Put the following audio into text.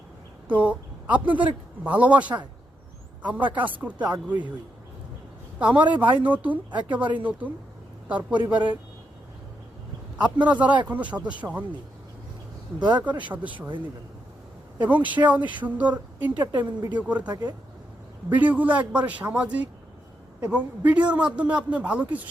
তো আপনাদের ভালোবাসায় আমরা কাজ করতে আগ্রহী হই। আমার এই ভাই নতুন, একেবারেই নতুন, তার পরিবারের আপনারা যারা এখনও সদস্য হননি দয়া করে সদস্য হয়ে নেবেন। এবং সে অনেক সুন্দর এন্টারটেইনমেন্ট ভিডিও করে থাকে। ভিডিওগুলো একবারে সামাজিক এবং ভিডিওর মাধ্যমে আপনি ভালো কিছু।